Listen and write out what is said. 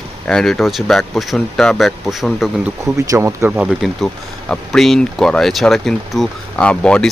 And এটা হচ্ছে back পোর্শনটা। ব্যাক পোর্শনটাও কিন্তু খুবই চমৎকারভাবে কিন্তু প্রিন্ট করা। এছাড়া কিন্তু বডি।